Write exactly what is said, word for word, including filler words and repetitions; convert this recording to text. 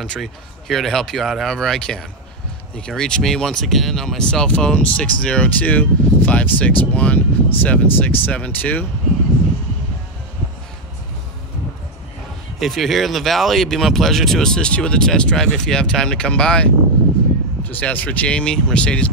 Country, here to help you out however I can. You can reach me once again on my cell phone, six zero two, five six one, seven six seven two. If you're here in the Valley, it'd be my pleasure to assist you with a test drive if you have time to come by. Just ask for Jamie, Mercedes.